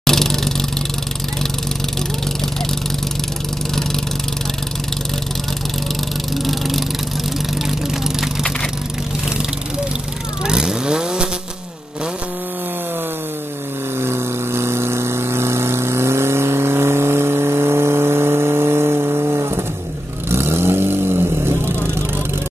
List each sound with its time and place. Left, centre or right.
0.0 s vehicle: centre
6.3 s vehicle: centre
10.4 s vehicle: centre
13.9 s vehicle: right